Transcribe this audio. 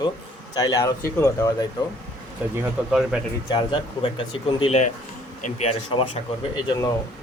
চাইলে আরও চিকনও দেওয়া যাইতো। তো যেহেতু 10 ব্যাটারি চার্জার, খুব একটা চিকন দিলে এম্পিয়ারের সমস্যা করবে, এই জন্য।